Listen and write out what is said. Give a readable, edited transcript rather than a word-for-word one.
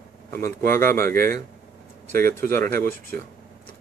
한번 과감하게 세게 투자를 해보십시오.